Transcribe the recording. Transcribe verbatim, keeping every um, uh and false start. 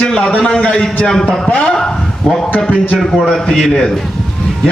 అదనంగా ఇచ్చాం తప్ప ఒక్క పింఛను కూడా తీయలేదు.